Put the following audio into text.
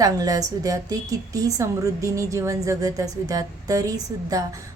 चांगलं असू द्या, ते कितीही समृद्धीने जीवन जगत असू द्या, तरीसुद्धा.